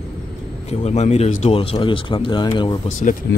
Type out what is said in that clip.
Okay, well, my meter is dual, so I just clamp that. I ain't gonna worry about selecting.